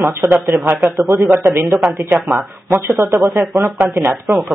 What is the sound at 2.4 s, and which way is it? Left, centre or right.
Speech, right.